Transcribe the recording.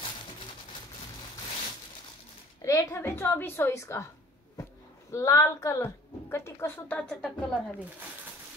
Rate है 2400 इसका। लाल colour, कति कसूता चटक कलर है।